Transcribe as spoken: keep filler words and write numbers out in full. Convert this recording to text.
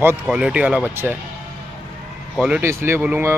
बहुत क्वालिटी वाला बच्चा है। क्वालिटी इसलिए बोलूँगा।